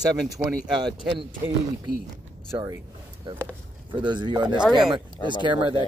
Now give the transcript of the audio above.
720, 1080p. Sorry. For those of you on this camera, that